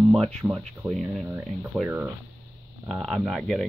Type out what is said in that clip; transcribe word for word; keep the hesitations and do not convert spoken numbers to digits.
Much, much cleaner and clearer. Uh, I'm not getting